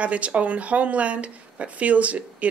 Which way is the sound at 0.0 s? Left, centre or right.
Right.